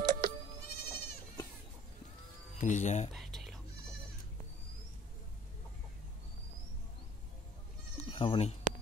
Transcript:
ये अपनी।